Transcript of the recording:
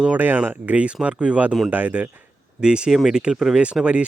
ോടെയാണ് grace mark വിവാദമുണ്ടായത്. ദേശീയ medical പ്രവേശന പരീക്ഷ.